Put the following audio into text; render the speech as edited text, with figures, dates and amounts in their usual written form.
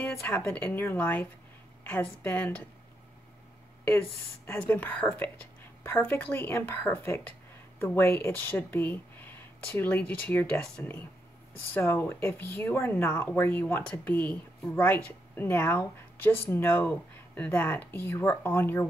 That's happened in your life has been perfect, perfectly imperfect, the way it should be to lead you to your destiny. So if you are not where you want to be right now, just know that you are on your